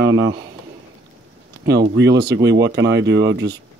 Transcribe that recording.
I don't know. You know, realistically, what can I do? I'll just